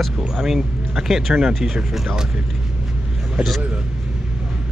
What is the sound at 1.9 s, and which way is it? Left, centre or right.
Speech, centre.